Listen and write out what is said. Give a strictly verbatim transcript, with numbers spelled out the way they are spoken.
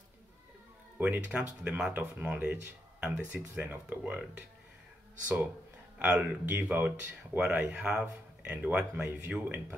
When it comes to the matter of knowledge, I'm the citizen of the world. So I'll give out what I have and what my view and.